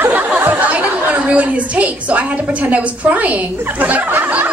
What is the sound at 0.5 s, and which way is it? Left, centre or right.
A woman's voice, right.